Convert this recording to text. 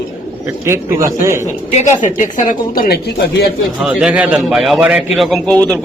Take টুক আছে? Take আছে, take ছাড়া কবুতর নাই, কি কয় বিআরপি। হ্যাঁ, দেখায় দেন ভাই, আবার একই রকম কবুতর।